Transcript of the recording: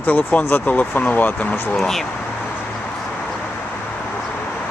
Телефон зателефонувати, можливо. Ні.